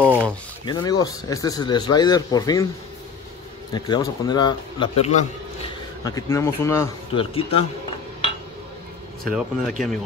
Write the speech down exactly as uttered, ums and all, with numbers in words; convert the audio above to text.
Bien amigos, este es el slider por fin, el que le vamos a poner a la perla. Aquí tenemos una tuerquita, se le va a poner aquí, amigos.